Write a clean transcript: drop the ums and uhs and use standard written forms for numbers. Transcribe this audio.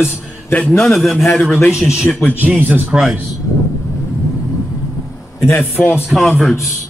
That none of them had a relationship with Jesus Christ and had false converts.